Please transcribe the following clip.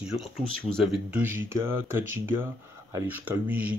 Surtout si vous avez 2 Go, 4 Go, allez jusqu'à 8